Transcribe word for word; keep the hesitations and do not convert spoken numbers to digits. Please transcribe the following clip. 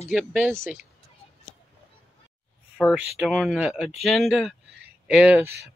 Get busy. First on the agenda is